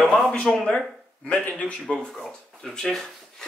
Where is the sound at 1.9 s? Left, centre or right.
Left.